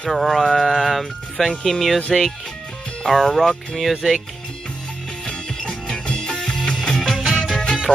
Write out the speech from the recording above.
Or funky music or rock music.